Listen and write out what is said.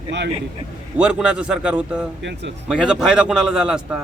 वर कुणाचं सरकार होतं? त्यांचंच. मग ह्याचा फायदा कुणाला झाला असता?